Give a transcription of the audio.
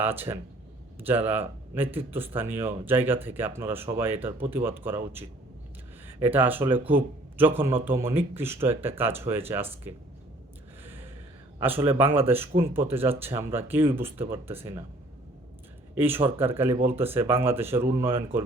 আছেন, যারা নেতৃত্বস্থানীয় জায়গা থেকে, আপনারা সবাই এটার প্রতিবাদ করা উচিত। এটা আসলে খুব জঘন্যতম নিকৃষ্ট একটা কাজ হয়েছে আজকে। আসলে বাংলাদেশ কোন পথে যাচ্ছে আমরা কেউই বুঝতে পারতেছি না। এই সরকার খালি বলতেছে বাংলাদেশের উন্নয়ন করবে।